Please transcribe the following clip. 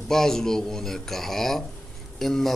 بعض لوگوں نے کہا، ان۔